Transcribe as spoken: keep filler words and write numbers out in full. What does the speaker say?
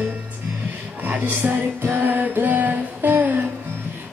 I just let it blur, blur, blur.